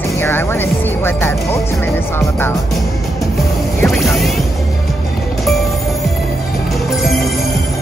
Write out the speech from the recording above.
Here, I want to see what that ultimate is all about. Here we go.